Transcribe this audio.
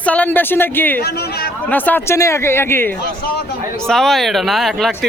চালান বেশি নাকি না চাচ্ছেন একই চাওয়া এটা না 1 লাখ।